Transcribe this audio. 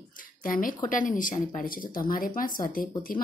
ત્યાં મેં ખોટાની નિશાની પાડી છે. તો તમારે પણ સ્વાધ્યાય પોથીમાં.